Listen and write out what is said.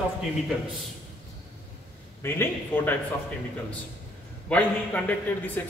Of chemicals. Mainly four types of chemicals. Why he conducted this